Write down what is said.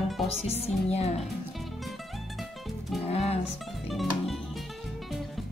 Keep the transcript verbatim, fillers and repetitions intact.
Posisinya. Nah, seperti ini.